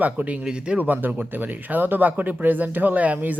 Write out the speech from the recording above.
বাক্যটি ইংরেজিতে রূপান্তর করতে পারি। সাধারণত বাক্যটি প্রেজেন্টে হলে অ্যাম, is.